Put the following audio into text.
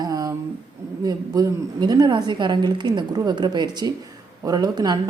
மிதுன ராசிக்காரங்களுக்கு இந்த குரு வக்ர பயிற்சி ஓரளவுக்கு.